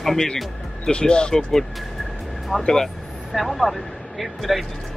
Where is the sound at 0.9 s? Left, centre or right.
Left.